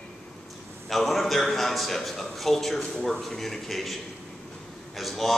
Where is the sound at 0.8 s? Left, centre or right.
Centre.